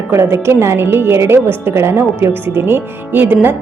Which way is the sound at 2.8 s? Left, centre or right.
Right.